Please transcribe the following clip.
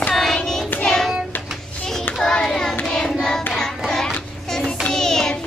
Tiny Tim, she put him in the bathtub to see if